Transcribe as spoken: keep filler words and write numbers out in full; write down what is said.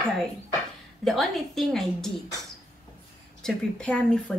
The only thing I did to prepare me for